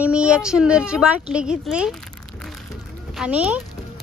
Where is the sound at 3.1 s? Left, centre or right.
Centre.